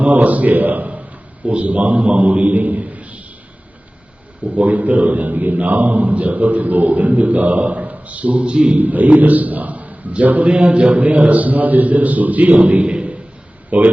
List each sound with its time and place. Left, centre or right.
0.0 s a man's voice: right
4.4 s a man's voice: right
8.8 s a man's voice: right
12.8 s a sound: right
13.7 s speech: right